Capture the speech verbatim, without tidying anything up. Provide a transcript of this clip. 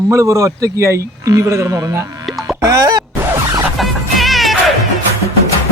നമ്മൾ വെറും ഒറ്റയ്ക്കായി ഇനി ഇവിടെ കിടന്നുറങ്ങാം.